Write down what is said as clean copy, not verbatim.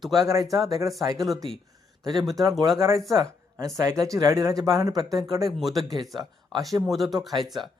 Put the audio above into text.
तो काय करायचा, त्याकडे सायकल होती, त्याच्या मित्रांना गोळा करायचा आणि सायकलची राईड येण्याच्या बहाण्याने प्रत्येकाकडे एक मोदक घ्यायचा. असे मोदक तो खायचा.